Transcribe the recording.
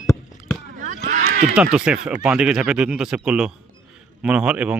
দুর্দান্ত সেভ, বাঁ দিকে ঝাঁপে দুর্দান্ত সেভ করলো মনোহর এবং।